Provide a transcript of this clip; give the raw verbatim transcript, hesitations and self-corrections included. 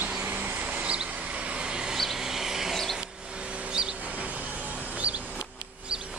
(no speech)